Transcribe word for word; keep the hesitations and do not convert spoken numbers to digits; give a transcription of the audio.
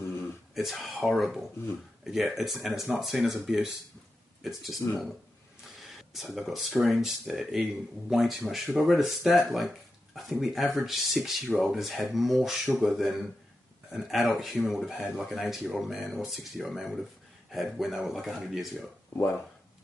Mm. It's horrible. Mm. Yeah, it's and it's not seen as abuse. It's just mm. normal. So they've got screens, they're eating way too much sugar. I read a stat, like, I think the average six-year-old has had more sugar than an adult human would have had, like an eighty-year-old man or sixty-year-old man would have had when they were like a hundred years ago. Wow.